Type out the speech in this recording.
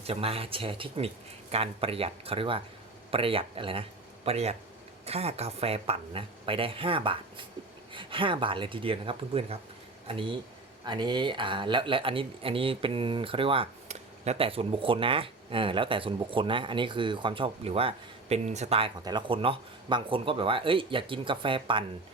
จะมาแชร์เทคนิคการประหยัดเขาเรียกว่าประหยัดอะไรนะ ประหยัดค่ากาแฟปั่นนะไปได้ 5 บาท 5 บาทเลยทีเดียวนะครับเพื่อนๆครับ อันนี้ แล้วอันนี้เป็นเขาเรียกว่า แล้วแต่ส่วนบุคคลนะเออแล้วแต่ส่วนบุคคลนะ อันนี้คือความชอบหรือว่าเป็นสไตล์ของแต่ละคนเนาะบางคนก็แบบว่าเอ้ยอยากกินกาแฟปั่น